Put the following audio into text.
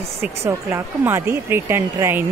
6 o'clock మాది return train.